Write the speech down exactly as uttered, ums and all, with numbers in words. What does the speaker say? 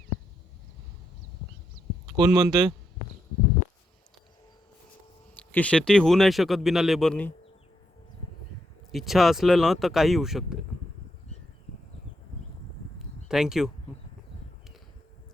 कोण म्हणते की शेती होऊ नाही शकत बिना लेबरनी? इच्छा असलं ना तर काही होऊ शकते. Thank you.